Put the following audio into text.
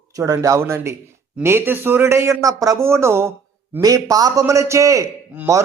చూడండి, అవునండి, నీతి సూర్యుడై ఉన్న ప్రభువును మీ పాపములచే.